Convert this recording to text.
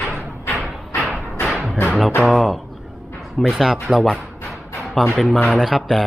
เราก็ ไม่ทราบประวัติ ความเป็นมานะครับ แต่